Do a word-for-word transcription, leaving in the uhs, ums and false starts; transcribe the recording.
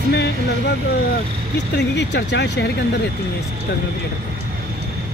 इसमें लगभग किस तरीके की चर्चाएं शहर के अंदर रहती हैं इस टर्मिनल को लेकर के?